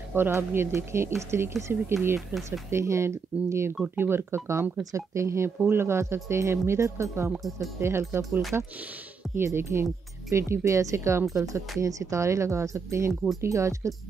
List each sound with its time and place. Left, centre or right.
0.1 s speech: right
3.8 s speech: right
7.2 s speech: centre
7.8 s speech: right
13.1 s speech: centre
13.4 s speech: right